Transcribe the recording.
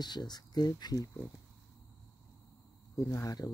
It's just good people who know how to.